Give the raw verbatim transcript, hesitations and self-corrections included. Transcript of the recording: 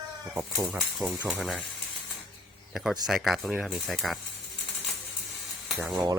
ประกอบโครงครับโครงช่วงข้างหน้า แล้วก็จะใส่การ์ดตรงนี้นะครับนี่ใส่การ์ด อย่างรอ